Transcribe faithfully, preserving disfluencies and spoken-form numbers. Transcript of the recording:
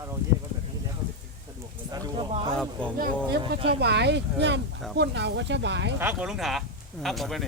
เราแยกไว้แบบนี้แล้วก็จะสะดวกเวลา สะดวก ครับผมโอ้ เก็บก็สบายย่ำพ่นเอาก็สบาย ครับผมลุงถาครับผมไปนี่